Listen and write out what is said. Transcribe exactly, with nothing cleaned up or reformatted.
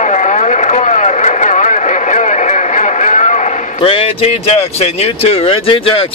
Reggie Jackson, you too, Reggie Jackson.